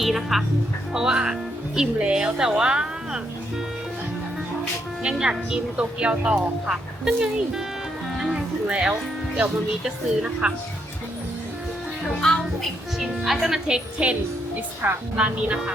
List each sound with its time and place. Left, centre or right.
0.0 s speech: centre
5.1 s speech: centre
8.1 s music: centre
9.8 s speech: centre
13.0 s speech: centre
14.8 s a woman's voice: right
15.2 s speech: centre